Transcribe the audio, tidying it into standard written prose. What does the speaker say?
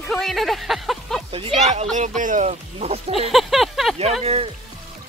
Clean it out. So you got a little bit of mustard, yogurt.